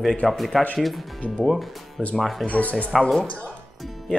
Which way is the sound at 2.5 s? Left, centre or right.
Left.